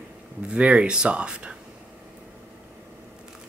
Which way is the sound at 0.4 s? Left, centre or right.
Centre.